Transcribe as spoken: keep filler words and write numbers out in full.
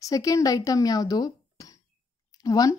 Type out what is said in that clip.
Second item ಯಾವುದು? One.